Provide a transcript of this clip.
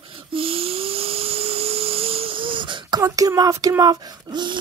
Come on, get him off, get him off.